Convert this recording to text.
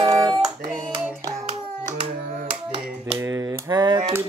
Birthday, happy.